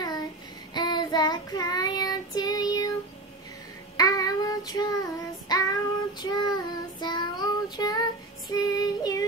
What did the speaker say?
As I cry out to you, I will trust, I will trust, I will trust in you.